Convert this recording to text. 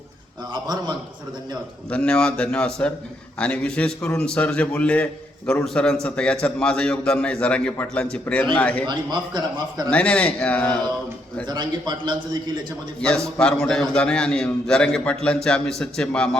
आभार मानतो सर, धन्यवाद. धन्यवाद, धन्यवाद सर. आणि विशेष करून सर जे बोलले गरुड सरांचं, तर याच्यात माझं योगदान नाही, जरांगे पाटलांची प्रेरणा आहे. आणि माफ करा, माफ करा. नाही नाही नाही जरांगे पाटलांचं देखील याच्यामध्ये येस, फार मोठं योगदान आहे आणि जरांगे पाटलांचे आम्ही सच्चे.